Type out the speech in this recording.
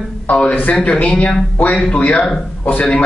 adolescente o niña puede estudiar o se animaría.